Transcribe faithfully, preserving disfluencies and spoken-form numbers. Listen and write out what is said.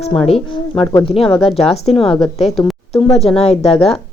ಮಾಡಿ ಮಾಡ್ಕೊತೀನಿ. ಆವಾಗ ಜಾಸ್ತಿನೂ ಆಗುತ್ತೆ. ತುಂಬ ತುಂಬ ಜನ ಇದ್ದಾಗ.